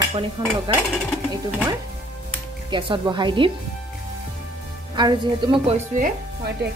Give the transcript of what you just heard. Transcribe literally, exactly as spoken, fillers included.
ঢাকনিখন লগাই এইটো মই গেছত বহাই দিম। আৰু যিহেতু মই কৈছোঁৱে, মই এইটো।